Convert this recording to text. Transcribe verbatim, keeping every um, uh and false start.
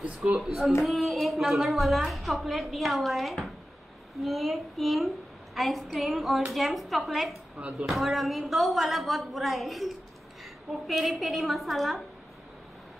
इसको इसको अभी एक नंबर वाला चॉकलेट दिया हुआ है, ये तीन आइसक्रीम और जेम्स चॉकलेट। हाँ, दोनों। और अभी दो वाला बहुत बुरा है, वो पेरी पेरी मसाला।